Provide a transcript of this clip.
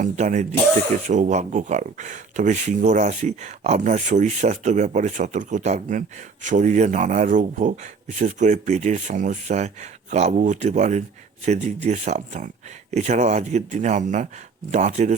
সন্তানের দিক থেকে সৌভাগ্যকারক। তবে সিংহ রাশি, আপনার শরীর স্বাস্থ্য ব্যাপারে সতর্ক থাকবেন। শরীরে নানা রোগ ভোগ, বিশেষ করে পেটের সমস্যায় কাবু হতে পারেন, সেদিক দিয়ে সাবধান। এছাড়াও আজকের দিনে আপনার দাঁতেরও